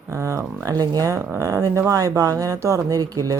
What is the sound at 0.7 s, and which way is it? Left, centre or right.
Speech, right.